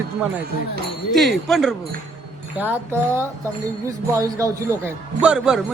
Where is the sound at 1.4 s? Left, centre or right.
Centre.